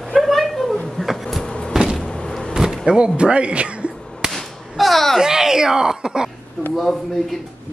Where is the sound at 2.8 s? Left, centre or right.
Right.